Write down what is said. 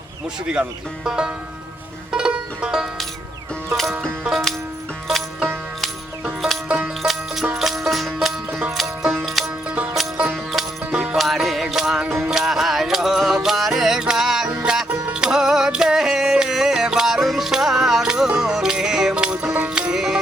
মুর্শিদি গান উঠি। এপারে গঙ্গা, ওপারে গঙ্গা, ও দে বালুর সারো রে।